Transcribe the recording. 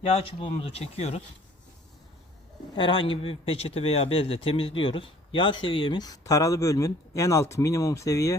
Yağ çubuğumuzu çekiyoruz. Herhangi bir peçete veya bezle temizliyoruz. Yağ seviyemiz taralı bölümün en alt minimum seviye.